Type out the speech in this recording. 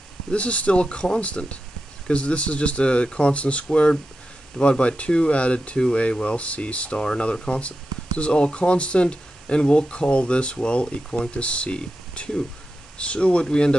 This is still a constant, because this is just a constant squared divided by 2 added to a, well, c star, another constant. This is all constant, and we'll call this, well, equaling to C2. So what we end